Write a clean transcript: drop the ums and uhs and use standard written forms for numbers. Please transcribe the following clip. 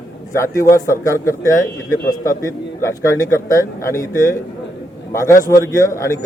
जातीवाद सरकार करते आहे, इथले प्रस्थापित राजकारणी करतायत आणि इथे मागासवर्गीय आणि.